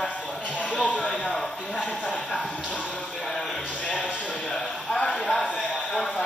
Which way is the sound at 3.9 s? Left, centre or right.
Left.